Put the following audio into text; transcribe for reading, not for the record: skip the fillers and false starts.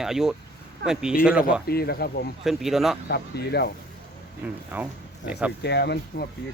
อายุไม่ปีชนแล้วบ่ ปีแล้วครับผม ชนปีแล้วเนาะ ครับปีแล้ว เอานี่ครับ แกมันเมื่อปี